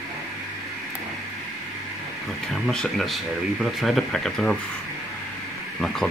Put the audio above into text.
The camera's sitting this side a wee, but I tried to pick it there and I couldn't.